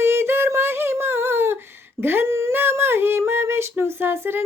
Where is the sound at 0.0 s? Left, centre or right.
Right.